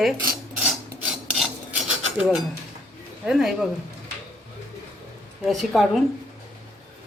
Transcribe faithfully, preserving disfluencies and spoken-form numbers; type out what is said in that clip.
हे बघा, आहे ना, हे बघा, हे अशी काढून.